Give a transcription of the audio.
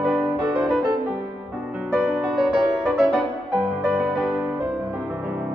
(no speech)